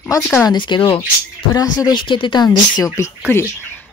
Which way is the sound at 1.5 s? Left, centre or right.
Left.